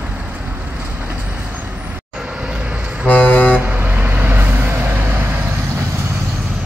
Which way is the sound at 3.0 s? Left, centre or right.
Left.